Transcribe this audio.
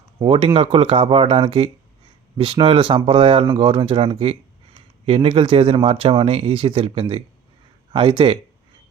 Voting హక్కులు కాపాడడానికి, బిష్నోయిల సంప్రదాయాలను గౌరవించడానికి ఎన్నికల తేదీని మార్చామని ఈసీ తెలిపింది. అయితే.